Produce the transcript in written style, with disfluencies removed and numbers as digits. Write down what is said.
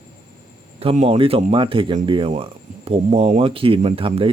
ถ้ามองที่สมมาตรเทคอย่างเดียวอ่ะ ผมมองว่าคีนมันทำได้